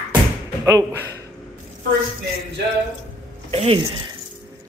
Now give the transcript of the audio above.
Oh. Fruit Ninja. Hey.